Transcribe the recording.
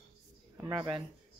I'm rubbing.